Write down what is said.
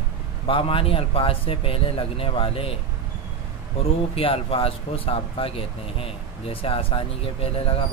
बामानी अल्फाज से पहले लगने वाले हरूफ या अल्फाज को साबका कहते हैं। जैसे आसानी के पहले लगा।